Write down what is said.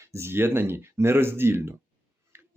З'єднані нероздільно.